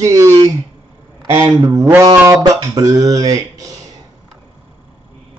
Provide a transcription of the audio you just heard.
And Rob Blake.